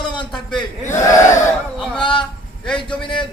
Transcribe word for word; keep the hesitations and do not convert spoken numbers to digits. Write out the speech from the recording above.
চলমান থাকবে। আমরা এই জমিনে।